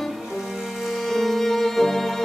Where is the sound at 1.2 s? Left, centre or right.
Centre.